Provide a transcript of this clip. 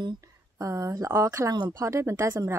ល្អខ្លាំងបំផុតទេប៉ុន្តែសម្រាប់។